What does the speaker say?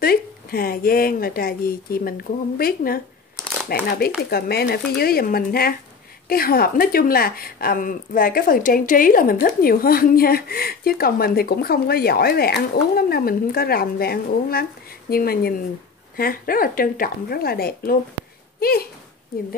Tuyết Hà Giang là trà gì chị mình cũng không biết nữa. Bạn nào biết thì comment ở phía dưới giùm mình ha. Cái hộp nói chung là về cái phần trang trí là mình thích nhiều hơn nha. Chứ còn mình thì cũng không có giỏi về ăn uống lắm đâu, mình không có rành về ăn uống lắm. Nhưng mà nhìn ha, rất là trân trọng, rất là đẹp luôn. Yeah. Nhìn.